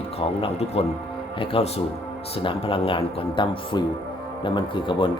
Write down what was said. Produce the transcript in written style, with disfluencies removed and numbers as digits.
ของเราทุกคนให้เข้าสู่สนามพลังงาน quantum field และมันคือกระบวน